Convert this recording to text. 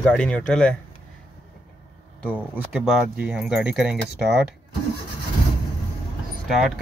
गाड़ी न्यूट्रल है, तो उसके बाद जी हम गाड़ी करेंगे स्टार्ट।